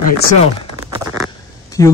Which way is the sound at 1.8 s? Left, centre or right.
Centre.